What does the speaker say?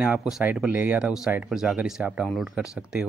आपको साइट पर ले गया था, उस साइट पर जाकर इसे आप डाउनलोड कर सकते हो।